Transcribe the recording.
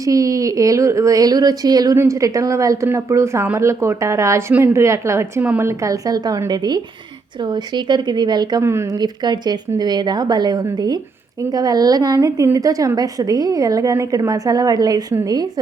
ఏలూరు వచ్చి ఏలూరు నుంచి రిటర్న్లో వెళ్తున్నప్పుడు సామర్లకోట, రాజమండ్రి అట్లా వచ్చి మమ్మల్ని కలిసి వెళ్తూ ఉండేది. సో శ్రీకర్కి ఇది welcome gift card చేసింది వేద, భలే ఉంది. ఇంకా వెళ్ళగానే తిండితో చంపేస్తుంది. వెళ్ళగానే ఇక్కడ మసాలా వడలేసింది. సో.